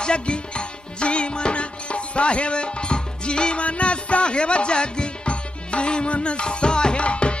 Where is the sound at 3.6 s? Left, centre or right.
Left.